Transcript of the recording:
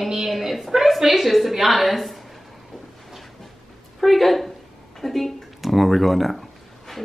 I mean, it's pretty spacious, to be honest. Pretty good, I think. And where we going now?